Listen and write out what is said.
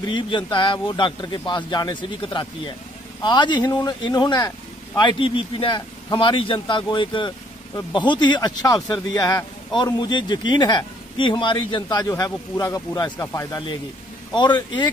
गरीब जनता है वो डॉक्टर के पास जाने से भी कतराती है। आज इन्होंने ITBP ने हमारी जनता को एक बहुत ही अच्छा अवसर दिया है और मुझे यकीन है कि हमारी जनता जो है वो पूरा का पूरा इसका फायदा लेगी। और एक।